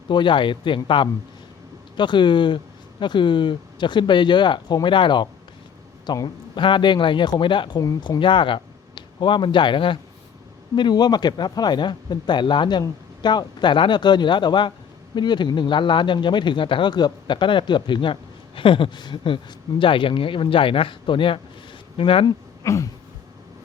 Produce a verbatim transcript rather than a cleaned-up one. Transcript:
ตัวใหญ่เสี่ยงต่ำ ก็คือก็คือจะขึ้นไปเยอะๆอะคงไม่ได้หรอก สองห้าเด้งอะไรเงี้ยคงไม่ได้คงคงยากอะ่ะ เพราะว่ามันใหญ่แล้วไง ไม่รู้ว่า market cap เท่าไหร่นะ เป็นแต่ล้านยังเก้าแต่ล้านเนี่ยเกินอยู่แล้ว แต่ว่าไม่รู้จะถึงหนึ่งล้านล้านยังยังไม่ถึงอ่ะแต่ก็เกือบแต่ก็น่าจะเกือบถึงอ่ะ มันใหญ่อย่างเงี้ยมันใหญ่นะตัวเนี้ย ดังนั้น